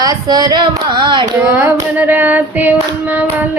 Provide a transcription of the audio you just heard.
રાસ રમાડ્યો. One રાતે વનમાં વાલે.